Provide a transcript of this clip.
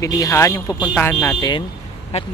Bilihan yung pupuntahan natin. At